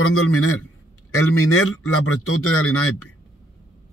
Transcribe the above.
Cobrando el MINERD. El MINERD la prestó usted al INAIPI.